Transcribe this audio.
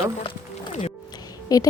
এটা।